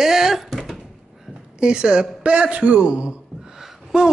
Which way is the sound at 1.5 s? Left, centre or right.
Centre.